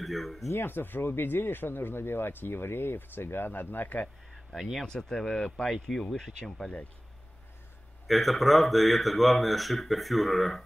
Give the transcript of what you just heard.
Делаешь. Немцев же убедили, что нужно убивать евреев, цыган, однако немцы-то по IQ выше, чем поляки. Это правда, и это главная ошибка фюрера.